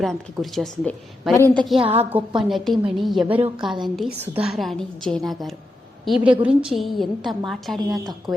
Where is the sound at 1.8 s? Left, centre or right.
Right.